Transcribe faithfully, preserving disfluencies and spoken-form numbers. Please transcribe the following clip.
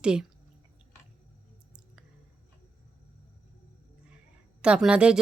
তো আপনাদের।